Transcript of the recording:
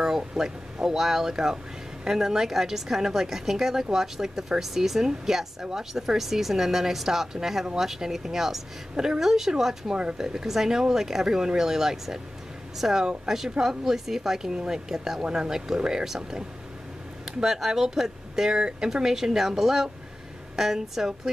Like a while ago. And then like I just kind of like, I think I like watched like the first season. Yes, I watched the first season and then I stopped and I haven't watched anything else. But I really should watch more of it because I know like everyone really likes it. So I should probably see if I can like get that one on like Blu-ray or something. But I will put their information down below. And so please.